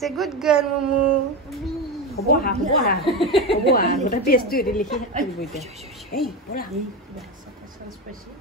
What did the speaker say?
Good girl, Mumu. হ'ব আহা, হ'ব আহা, হ'ব আহা। গোটেই পেজটো এদি লিখি শেষ কৰিব এতিয়া। এই ব'লা। চান্স পাইছে।